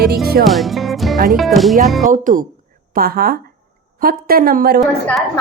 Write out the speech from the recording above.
निरीक्षण आणि करूया कौतुक. पहा फक्त नंबर नमस्कार.